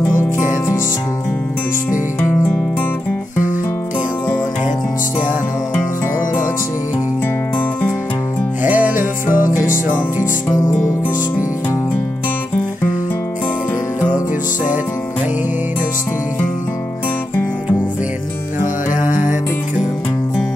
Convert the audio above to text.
På Café Skuespil, der hvor nattens stjerner holder til. Alle flokkes om dit smukke smil. Alle lokkes af din rene stil. Når du vender dig bekymret.